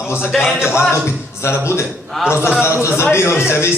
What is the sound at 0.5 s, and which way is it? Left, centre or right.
Speech, left.